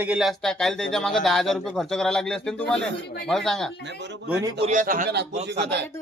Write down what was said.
गेले असता, काय त्याच्या मागे 10,000 रुपये खर्च करायला लागले असते ना तुम्हाला? मला सांगा, दोन्ही पोरी आज तुमच्या नागपूर शिकत आहे.